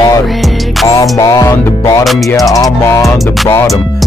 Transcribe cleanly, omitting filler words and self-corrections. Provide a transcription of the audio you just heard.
I'm on the bottom, yeah, I'm on the bottom.